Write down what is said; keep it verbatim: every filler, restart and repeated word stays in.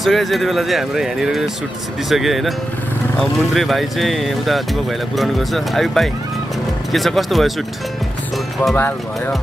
So guys, यति बेला चाहिँ हाम्रो यहाँनिर सुट सिद्धिसक्यो होइन। अब मुन्द्रे भाइ चाहिँ उता दिपक भाइलाई पुऱ्याउनु गर्छ। आयु भाइ, के छ, कस्तो भयो सुट? सुट बबाल भयो।